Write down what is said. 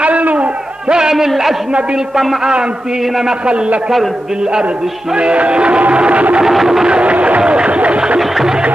قال له كان الأجنبي الطمعان فينا ما خلى كرز بالأرض الشمال.